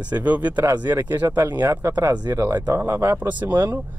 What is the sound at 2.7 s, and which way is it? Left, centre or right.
Speech, right.